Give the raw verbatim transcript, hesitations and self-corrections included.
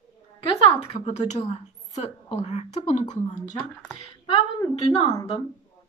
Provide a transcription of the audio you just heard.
Gözaltı kapatıcısı olarak da bunu kullanacağım. Ben bunu dün aldım.